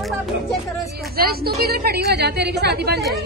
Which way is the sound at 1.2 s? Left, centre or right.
Right.